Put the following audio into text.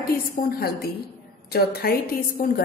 Teaspoon हल्दी, चौथाई teaspoon.